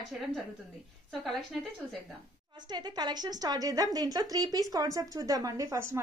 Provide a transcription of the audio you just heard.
చేయడం జరుగుతుంది. So collection అయితే చూసేద్దాం. ఫస్ట్ అయితే కలెక్షన్ స్టార్ట్ చేద్దాం. దీంట్లో 3 పీస్ కాన్సెప్ట్ చూద్దామండి. ఫస్ట్.